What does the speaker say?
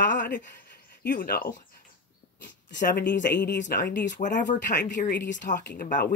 You know, 70s, 80s, 90s, whatever time period he's talking about.